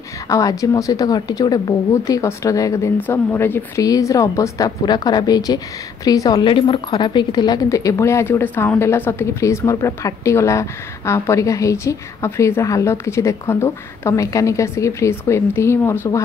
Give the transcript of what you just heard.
ଆଉ ଆଜି ମୋ ସହିତ ଘଟିଛି ଗୋଟେ ବହୁତ ହି କଷ୍ଟଦାୟକ ଜିନିଷ। ମୋର ଆଜି ଫ୍ରିଜ୍ର ଅବସ୍ଥା ପୁରା ଖରାପ ହେଇଛି। ଫ୍ରିଜ୍ ଅଲରେଡ଼ି ମୋର ଖରାପ ହେଇକି ଥିଲା, କିନ୍ତୁ ଏଭଳିଆ ଆଜି ଗୋଟେ ସାଉଣ୍ଡ ହେଲା, ସତେକି ଫ୍ରିଜ୍ ମୋର ପୁରା ଫାଟିଗଲା ପରିକା ହେଇଛି। ଆଉ ଫ୍ରିଜ୍ର ହାଲତ କିଛି ଦେଖନ୍ତୁ। ତ ମେକାନିକ୍ ଆସିକି ଫ୍ରିଜ୍କୁ ଏମିତି ହିଁ ମୋର ସବୁ।